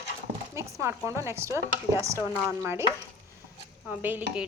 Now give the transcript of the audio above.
Mix ಮಾಡಿಕೊಂಡು next gas ಸ್ಟವ್ನ on ಮಾಡಿ ಬೇಯಲಿಕ್ಕೆ.